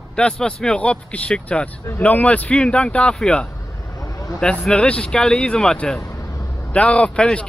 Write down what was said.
Das, was mir Rob geschickt hat. Nochmals vielen Dank dafür. Das ist eine richtig geile Isomatte. Darauf penne ich.